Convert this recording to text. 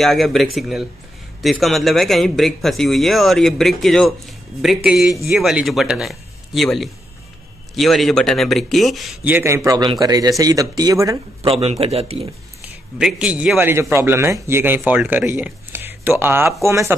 आ गया break signal, तो इसका मतलब है कहीं ब्रेक फंसी हुई है। और ये ब्रेक के ये वाली जो बटन है, ये वाली जो बटन है ब्रेक की, ये कहीं प्रॉब्लम कर रही है। जैसे ही दबती है बटन, प्रॉब्लम कर जाती है। ब्रेक की ये वाली जो प्रॉब्लम है ये कहीं फॉल्ट कर रही है। तो आपको मैं